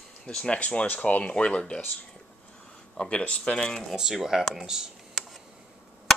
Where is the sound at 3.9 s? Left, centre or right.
Centre.